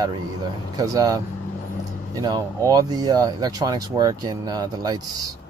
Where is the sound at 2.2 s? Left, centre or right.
Centre.